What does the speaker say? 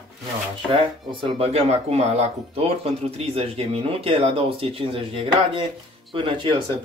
Așa, o să-l băgăm acum la cuptor pentru 30 de minute la 250 de grade până ce el se